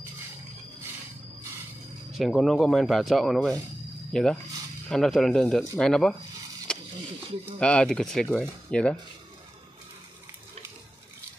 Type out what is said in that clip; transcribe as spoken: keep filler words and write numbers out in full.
Sing kono kok main bacok ngono wae. Ya ta? Kan rada lendut. Main apa? Heeh, digejlek wae, ya ta?